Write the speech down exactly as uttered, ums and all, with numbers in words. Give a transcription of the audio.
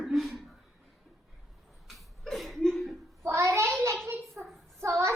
Fareyle kedi sa- savaş.